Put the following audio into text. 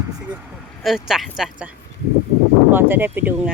เออจ้ะจ้ะจ้ะ พอจะได้ไปดูงาน